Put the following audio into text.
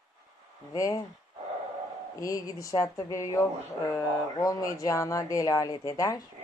Ve iyi gidişatlı bir yol olmayacağına delalet eder.